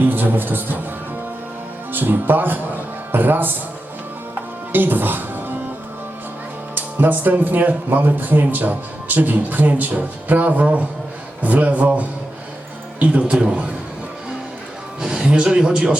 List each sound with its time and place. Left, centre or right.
0.0 s a man's voice: right
1.9 s a man's voice: right
4.7 s speech: right
6.7 s a man's voice: right
15.0 s a man's voice: centre